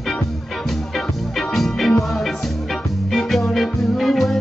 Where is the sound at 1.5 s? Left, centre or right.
Centre.